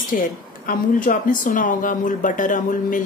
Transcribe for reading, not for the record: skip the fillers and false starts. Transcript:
Here Amul जो आपने सुना होगा, अमूल बटर, अमूल मिल्क।